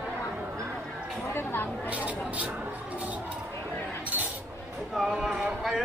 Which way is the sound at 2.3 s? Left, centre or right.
Right.